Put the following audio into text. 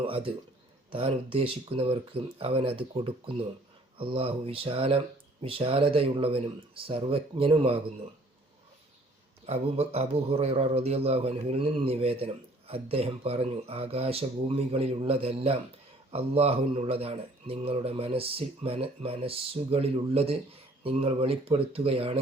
അത്. താൻ ഉദ്ദേശിക്കുന്നവർക്ക് അവനത് കൊടുക്കുന്നു. അള്ളാഹു വിശാലതയുള്ളവനും സർവജ്ഞനുമാകുന്നു. അബൂ ഹുറൈറ റളിയല്ലാഹു അൻഹുവിൽ നിന്ന് നിവേദനം. അദ്ദേഹം പറഞ്ഞു, ആകാശഭൂമികളിലുള്ളതെല്ലാം അള്ളാഹുവിനുള്ളതാണ്. നിങ്ങളുടെ മനസ്സുകളിലുള്ളത് നിങ്ങൾ വെളിപ്പെടുത്തുകയാണ്.